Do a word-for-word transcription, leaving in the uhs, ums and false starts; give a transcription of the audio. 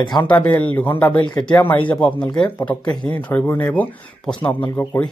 এঘণ্টা বেল, দুঘণ্টা বেল কেতিয়া মাৰি যাব আপোনালোকে পটককৈ সেইখিনি ধৰিবই নোৱাৰিব। প্ৰশ্ন আপোনালোকক কৰি।